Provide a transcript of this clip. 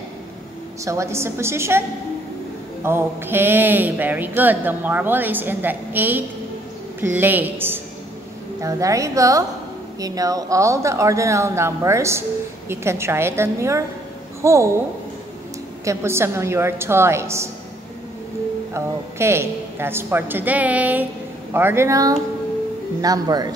So what is the position? Okay, very good. The marble is in the 8th place. Now there you go. You know all the ordinal numbers. You can try it on your home. You can put some on your toys. Okay, that's for today. Ordinal numbers.